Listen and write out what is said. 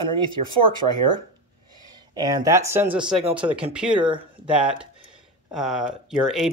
underneath your forks right here. And that sends a signal to the computer that your